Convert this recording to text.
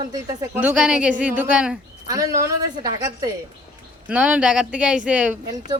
দোকানে গেছি, দোকান। আরে ননদ আছে ঢাকাতে। ননদ ঢাকার থেকে আইছে।